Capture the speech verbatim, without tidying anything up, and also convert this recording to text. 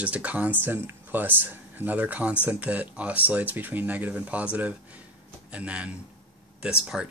Just a constant plus another constant that oscillates between negative and positive, and then this part.